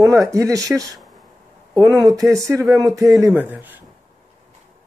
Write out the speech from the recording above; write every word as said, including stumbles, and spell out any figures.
Ona ilişir, onu müteessir ve müteellim eder.